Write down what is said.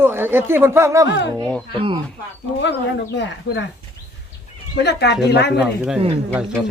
FC เพิ่นฟังนำ โอ้ หมูว่าของดอกแม่พูดน่ะ บรรยากาศดีหลายมื้อนี้ ที่ได้ไลฟ์สด